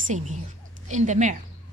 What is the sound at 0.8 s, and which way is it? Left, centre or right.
Speech, centre.